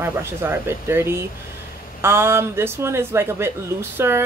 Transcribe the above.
My brushes are a bit dirty. This one is like a bit looser.